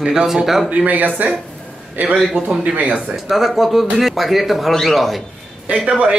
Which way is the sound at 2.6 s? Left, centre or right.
Right.